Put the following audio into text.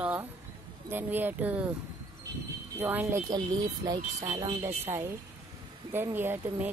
Then we have to join like a leaf like along the side. Then we have to make.